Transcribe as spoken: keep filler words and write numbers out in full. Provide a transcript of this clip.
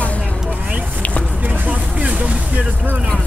On that one, all right? Get a buck in. Don't be scared to turn on.